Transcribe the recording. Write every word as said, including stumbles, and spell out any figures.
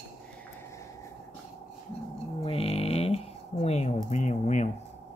Wow, wow, wow.